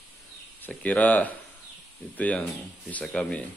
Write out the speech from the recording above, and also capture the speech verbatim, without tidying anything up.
Saya kira itu yang bisa kami.